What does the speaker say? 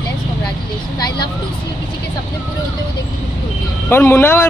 Congratulations. I love to see किसी के सपने पूरे होते हुए देखने खुशी होती है। और मुनावर।